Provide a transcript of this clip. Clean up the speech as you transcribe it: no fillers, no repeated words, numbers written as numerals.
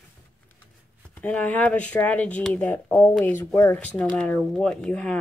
And I have a strategy that always works no matter what you have.